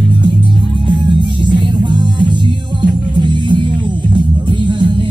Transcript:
She said, why aren't you on the radio or even